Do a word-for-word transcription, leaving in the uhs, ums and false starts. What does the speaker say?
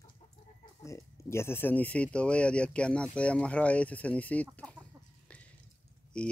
Eh, ya ese cenicito, vea, de aquí a nada de amarrar ese cenicito.